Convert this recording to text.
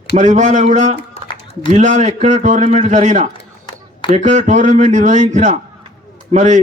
మరి ఇవాళ కూడా జిల్లాలో ఎక్కడ టోర్నమెంట్ జరిగినా, ఎక్కడ టోర్నమెంట్ నిర్వహించినా మరి.